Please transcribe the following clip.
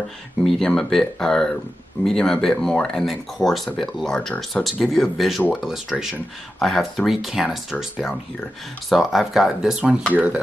medium a bit more, and then coarse a bit larger. So to give you a visual illustration, I have three canisters down here. So I've got this one here that